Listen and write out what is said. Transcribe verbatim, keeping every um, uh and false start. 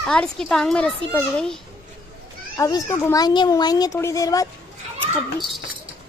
यार इसकी टांग में रस्सी फंस गई। अब इसको घुमाएंगे घुमाएंगे थोड़ी देर बाद। अभी।